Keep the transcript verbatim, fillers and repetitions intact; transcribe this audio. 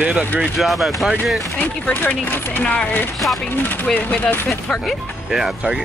Did a great job at Target. Thank you for joining us in our shopping with, with us at Target. Yeah, Target.